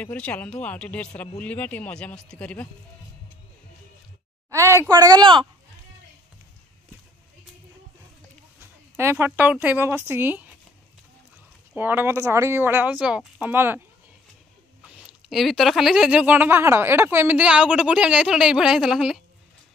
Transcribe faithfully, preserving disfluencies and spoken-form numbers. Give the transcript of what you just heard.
ଏପରି ଚାଲନ୍ତୁ, ଆଉ ଟିକେ ଢେର ସାରା ବୁଲିବା, ଟିକେ ମଜାମସ୍ତି କରିବା। ଏ କୁଆଡ଼େ ଗଲ? ଏ ଫଟୋ ଉଠେଇବ ବସିକି। କୁଆଡ଼େ ମୋତେ ଛାଡ଼ିକି ପଳେଇ ଆସୁଛ ତମେ? ଏ ଭିତରେ ଖାଲି ସେ ଯୋଉ କ'ଣ ପାହାଡ଼, ଏଇଟାକୁ ଏମିତି। ଆଉ ଗୋଟେ କୋଉଠି ଆମେ ଯାଇଥିଲୁ, ଏଇଭଳିଆ ହେଇଥିଲା ଖାଲି।